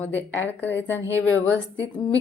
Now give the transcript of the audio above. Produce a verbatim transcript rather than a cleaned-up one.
मध्ये ॲड करायचं आणि हे व्यवस्थित मिक्स.